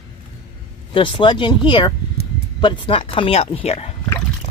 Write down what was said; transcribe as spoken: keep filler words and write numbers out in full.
There's sludge in here, but it's not coming out in here.